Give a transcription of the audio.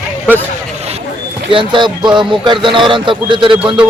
बस यांचा मोकार जनावरांचा कुठेतरी बंदोबस्त.